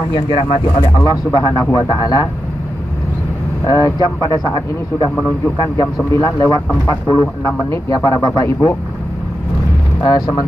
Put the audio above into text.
Yang dirahmati oleh Allah Subhanahu wa taala. Jam pada saat ini sudah menunjukkan jam 9 lewat 46 menit ya para Bapak Ibu. Sementara